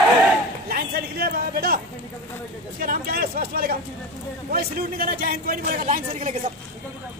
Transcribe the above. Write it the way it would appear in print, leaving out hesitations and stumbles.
Line से निकलिए बेटा। उसका नाम क्या है फर्स्ट वाले का? कोई सल्यूट नहीं देना, जय हिंद कोई नहीं बोलेगा, लाइन से निकलेंगे सब।